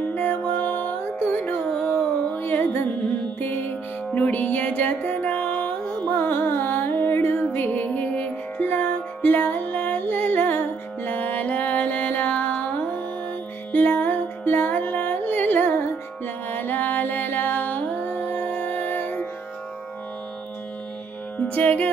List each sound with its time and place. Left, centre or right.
0.1 s music: left
6.1 s music: left
21.5 s music: left